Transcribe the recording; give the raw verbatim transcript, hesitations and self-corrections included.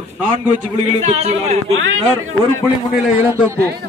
நான்கு வெற்றி புள்ளிகளையும் பெற்று விளையாடி கொண்டிருக்கின்றனர். ஒரு புள்ளி முன்னிலை இளந்தோப்பு.